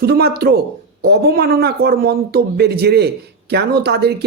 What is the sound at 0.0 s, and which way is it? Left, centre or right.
A man's voice, right.